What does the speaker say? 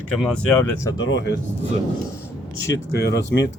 В нас з'являться дороги з чіткою розміткою.